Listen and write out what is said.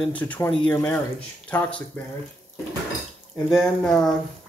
Into 20-year marriage, toxic marriage. And then